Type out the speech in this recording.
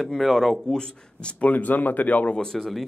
Melhorar o curso, disponibilizando material para vocês ali.